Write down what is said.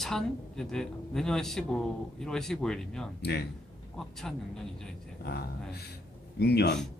찬 이제 내년 1월 15일이면 네. 꽉 찬 6년이죠 이제. 아, 네. 6년.